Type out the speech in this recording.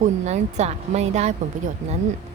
คุณนั้นจะไม่ได้ผลประโยชน์นั้น